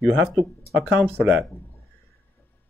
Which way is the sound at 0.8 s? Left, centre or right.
Centre.